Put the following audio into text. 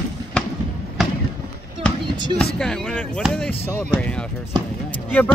32 This guy, what are they celebrating out here tonight anyway?